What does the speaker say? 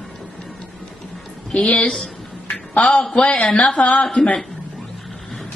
He is. Oh, great, another argument.